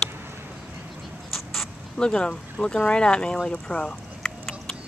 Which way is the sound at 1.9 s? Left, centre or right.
Centre.